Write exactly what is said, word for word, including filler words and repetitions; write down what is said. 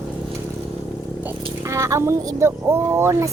Ah, amon idoon.